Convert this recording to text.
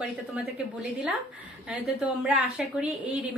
তোমাদেরকে বলে দিলাম। তো তোমরা আশা করি এই।